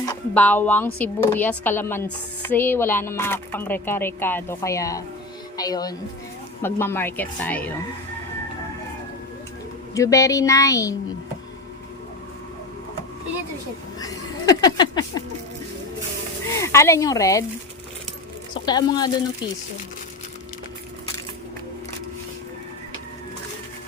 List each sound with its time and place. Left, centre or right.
0.0 s speech: centre
9.9 s speech: centre
14.0 s a sound: centre
16.5 s speech: centre
18.5 s speech: centre